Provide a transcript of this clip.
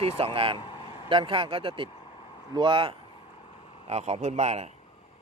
ที่สองงาน ด้านข้างก็จะติด รั้ว ของเพื่อนบ้านนะ